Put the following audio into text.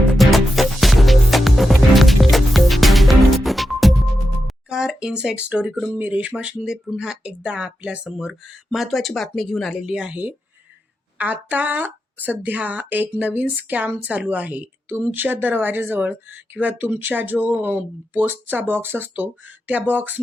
नमस्कार, इनसाइट स्टोरीकडून मी रेश्मा शिंदे पुन्हा एकदा आपल्यासमोर महत्त्वाची बातमी घेऊन आलेली आहे. आता सध्या एक नवीन स्कॅम चालू आहे. तुमच्या दरवाजाजवळ किंवा तुमच्या जो पोस्टचा बॉक्स असतो त्या बॉक्स.